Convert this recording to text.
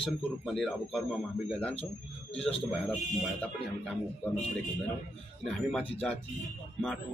को रूपमा लिएर अब कर्ममा हामी जान्छौँ। जे जस्तो भए तापनि हामी काम गर्न छोडेको हुँदैनौँ, किन हामीमाथि जाति माटो।